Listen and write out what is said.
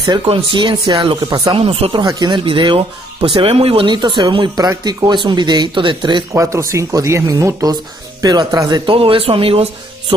Hacer conciencia, lo que pasamos nosotros aquí en el video, pues se ve muy bonito, se ve muy práctico, es un videíto de 3, 4, 5, 10 minutos, pero atrás de todo eso, amigos,